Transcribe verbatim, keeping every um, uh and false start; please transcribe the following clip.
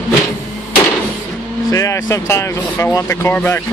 See, I sometimes, if I want the car back.